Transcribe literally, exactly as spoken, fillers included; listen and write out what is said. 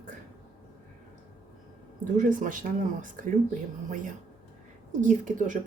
Дуже смачна намазка, любима моя. Дітки теж.